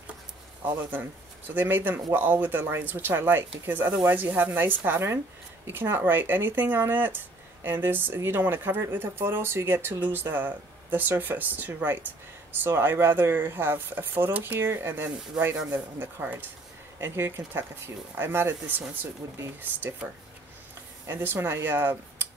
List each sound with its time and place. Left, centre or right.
1.5 s speech: right
21.1 s speech: right